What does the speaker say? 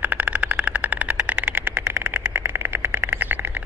(no speech)